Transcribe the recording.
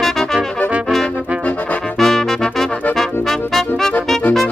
(no speech)